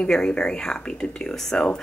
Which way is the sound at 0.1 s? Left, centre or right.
Centre.